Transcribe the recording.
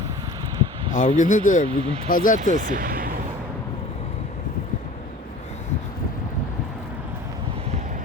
Argünü de bugün pazartesi.